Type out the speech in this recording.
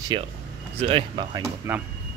Triệu rưỡi, bảo hành 1 năm.